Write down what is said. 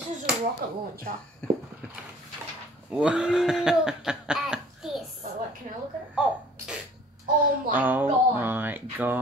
This is a rocket launcher. Look at this. Wait, what, can I look at it? Oh. Oh my god. Oh my god.